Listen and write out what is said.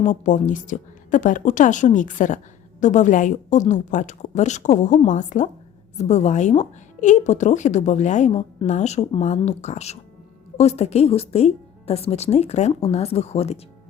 Повністю. Тепер у чашу міксера додаю одну пачку вершкового масла, збиваємо і потрохи додаємо нашу манну кашу. Ось такий густий та смачний крем у нас виходить.